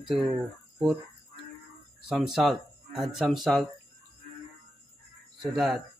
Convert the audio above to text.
To put some salt, add some salt so that